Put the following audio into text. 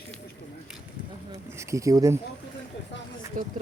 І скільки один?